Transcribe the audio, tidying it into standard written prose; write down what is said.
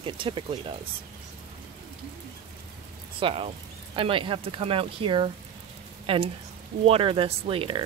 It typically does. So I might have to come out here and water this later.